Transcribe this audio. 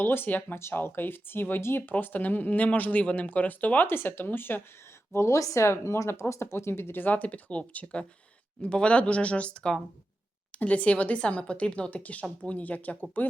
Волосся як мочалка. І в цій воді просто неможливо ним користуватися, тому що волосся можна просто потім підрізати під хлопчика, бо вода дуже жорстка. Для цієї води саме потрібно такі шампуні, як я купила.